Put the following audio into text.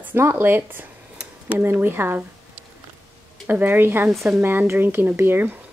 It's not lit. And then we have a very handsome man drinking a beer.